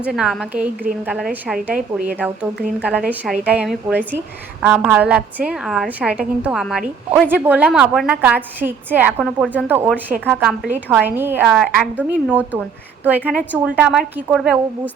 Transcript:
যে না, আমাকে এই গ্রিন কালারের শাড়িটাই পরিয়ে দাও। তো গ্রিন কালারের শাড়িটাই আমি পরেছি, ভালো লাগছে। আর শাড়িটা কিন্তু আমারই। ওই যে বললাম অপর্ণা কাজ শিখছে, এখনও পর্যন্ত ওর শেখা কমপ্লিট হয়নি, একদমই নতুন। তো এখানে চুলটা আমার কি করবে ও বুঝতে